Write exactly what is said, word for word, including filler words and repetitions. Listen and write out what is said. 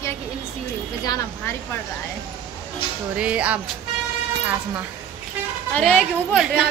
क्या कि इन सीढ़ियों पे जाना भारी पड़ रहा है। तो रे अब आसमा। अरे क्यों बोल रहे हैं?